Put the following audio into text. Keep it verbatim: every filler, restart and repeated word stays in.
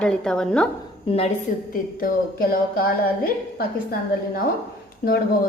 ಆಡಳಿತವನ್ನು ನಡೆಸುತ್ತಿತ್ತು. ಕೆಲವು ಕಾಲ ಅಲ್ಲಿ ಪಾಕಿಸ್ತಾನದಲ್ಲಿ ನಾವು ನೋಡಬಹುದು.